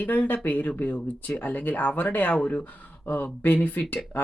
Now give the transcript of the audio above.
സ്ത്രീകളുടെ പേരുപയോഗിച്ച് അല്ലെങ്കിൽ അവരുടെ ആ ഒരു ബെനിഫിറ്റ്,